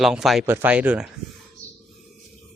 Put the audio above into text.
ลองไฟเปิดไฟให้ดูหน่อย